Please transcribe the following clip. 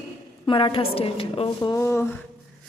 Maratha state. ओहो।